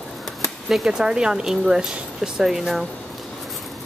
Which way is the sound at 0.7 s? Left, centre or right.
Centre.